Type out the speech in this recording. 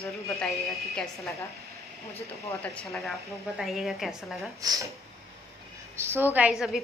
ज़रूर बताइएगा कि कैसा लगा। मुझे तो बहुत अच्छा लगा, आप लोग बताइएगा कैसा लगा। सो गाइज़ अभी।